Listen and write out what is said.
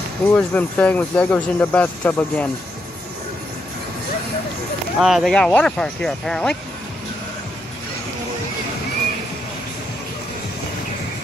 Who has been playing with Legos in the bathtub again? They got a water park here, apparently.